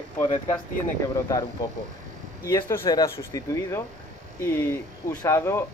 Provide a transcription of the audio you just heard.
Por detrás tiene que brotar un poco. Y esto será sustituido y usado.